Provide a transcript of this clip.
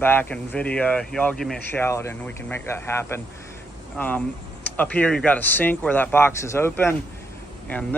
Back in video, y'all give me a shout and we can make that happen. Up here, you've got a sink where that box is open, and